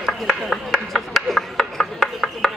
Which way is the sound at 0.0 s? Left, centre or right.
Centre.